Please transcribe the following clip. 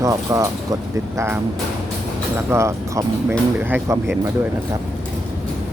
ชอบก็กดติดตาม แล้วก็คอมเมนต์หรือให้ความเห็นมาด้วยนะครับ